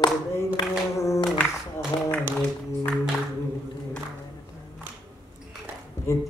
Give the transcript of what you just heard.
गर्दैन।